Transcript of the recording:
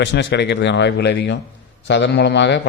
Freshness கிடைக்கிறதுக்கான வாய்ப்புகள் அதிகம். ஸோ அதன் மூலமாக.